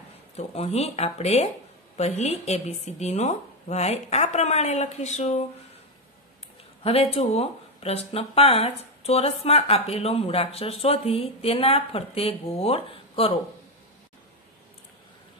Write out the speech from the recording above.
તો અહીં આપણે પહેલી એબીસીડી નો વાય આ પ્રમાણે લખીશું. હવે જુઓ પ્રશ્ન 5, ચોરસમાં આપેલો મૂળાક્ષર શોધી તેના ફરતે ગોળ કરો.